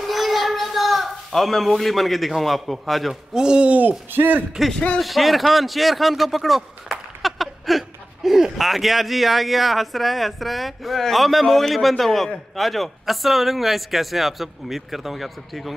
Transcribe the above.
अब मैं मोगली बन के दिखाऊं आपको, आ जाओ। ओ शेर खान, शेर खान को पकड़ो। आ गया जी, आ गया, हंस रहा है, हंस रहा है। आओ मैं मोगली बनता हूँ अब, आ जाओ। अस्सलाम वालेकुम गाइस, कैसे हैं आप सब? उम्मीद करता हूँ कि आप सब ठीक होंगे।